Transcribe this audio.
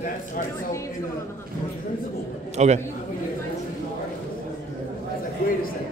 Okay.